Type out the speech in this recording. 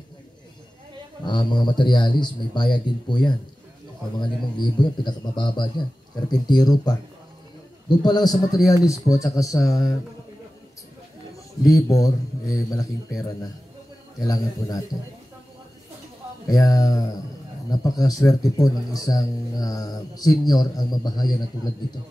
Mga materialis, may bayad din po yan. Mga 5,000 yan, pinakamababa dyan. Karpintero pa. Doon pa lang sa materialis po, at saka sa labor, eh, malaking pera na. Kailangan po natin. Kaya napakaswerte po ng isang senior ang mabahayan na tulad nito.